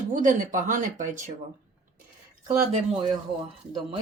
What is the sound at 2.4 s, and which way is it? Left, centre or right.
Speech, right.